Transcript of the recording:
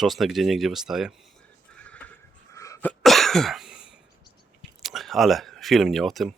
Czosnek gdzieniegdzie wystaje. Ale film nie o tym.